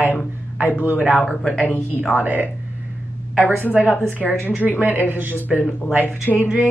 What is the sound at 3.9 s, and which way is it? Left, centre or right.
Speech, right.